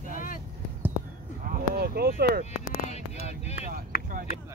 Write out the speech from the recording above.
Oh, closer. Good shot. Good try.